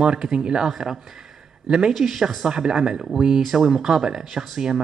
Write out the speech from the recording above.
Marketing إلى اخره. لما يجي الشخص صاحب العمل ويسوي مقابله شخصية مع.